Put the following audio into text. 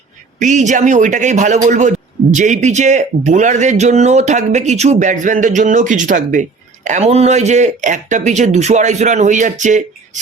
Pitch আমি ওইটাকেই ভালো বলবো যেই পিচে বোলারদের জন্য থাকবে কিছু, ব্যাটসম্যানদের জন্যও কিছু থাকবে। এমন নয় যে একটা পিচে 200-250 রান হয়ে যাচ্ছে।